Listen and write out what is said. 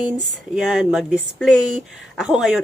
Yan, mag-display. Ako ngayon,